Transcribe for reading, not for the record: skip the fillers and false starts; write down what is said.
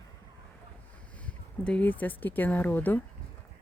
Дивіться, скільки народу.